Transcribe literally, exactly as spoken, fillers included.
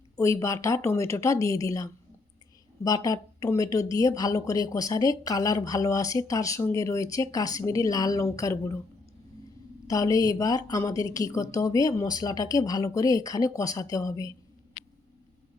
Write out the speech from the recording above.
ওই বাটা টমেটোটা দিয়ে দিলাম। বাটা টমেটো দিয়ে ভালো করে কষালে কালার ভালো আসে। তার সঙ্গে রয়েছে কাশ্মীরি লাল লঙ্কার গুঁড়ো। তাহলে এবার আমাদের কি করতে হবে, মশলাটাকে ভালো করে এখানে কষাতে হবে।